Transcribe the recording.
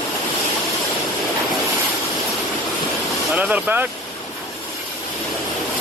Another bag.